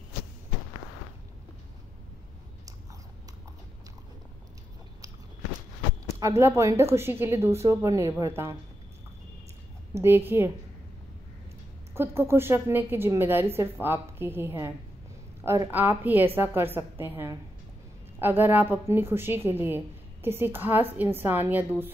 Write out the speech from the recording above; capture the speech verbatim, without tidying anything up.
अगला पॉइंट है खुशी के लिए दूसरों पर निर्भरता। देखिए, खुद को खुश रखने की जिम्मेदारी सिर्फ आपकी ही है और आप ही ऐसा कर सकते हैं। अगर आप अपनी खुशी के लिए किसी खास इंसान या दूसरों।